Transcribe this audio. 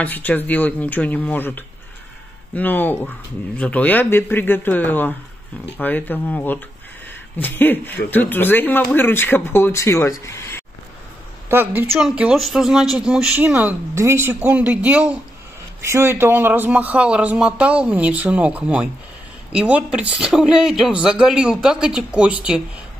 Сейчас делать ничего не может. Но зато я обед приготовила. Поэтому вот. Тут взаимовыручка получилась. Так, девчонки, вот что значит мужчина. 2 секунды дел. Все это он размахал, размотал мне, сынок мой. И вот, представляете, он заголил так эти кости.